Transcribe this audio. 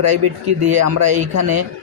Private কি দিয়ে আমরা এইখানে।